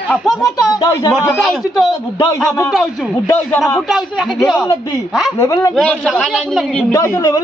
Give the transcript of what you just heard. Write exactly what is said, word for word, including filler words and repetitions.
পড়বো তো। বুদ্ধা হইছা না? বুদ্ধা হইছি তো। বুদ্ধা হইছা না? বুদ্ধা হইছো। বুদ্ধা হইছা না? বুদ্ধা হইছো, তাকে কি লেভেল লাগবি। হ্যাঁ? লেভেল লাগবি। বুদ্ধা হইছো, লেভেল।